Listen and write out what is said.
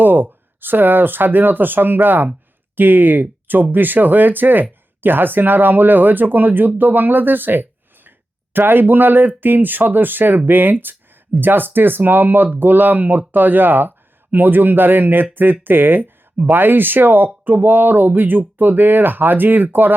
স্বাধীনতা সংগ্রাম কি 24-এ হয়েছে? কি হাসিনার আমলে হয়েছে কোনো যুদ্ধ বাংলাদেশে? ট্রাইব্যুনালের 3 সদস্যের বেঞ্চ জাস্টিস মোহাম্মদ গোলাম মোর্তজা মজুমদারের নেতৃত্বে 22শে অক্টোবর অভিযুক্তদের হাজির করা।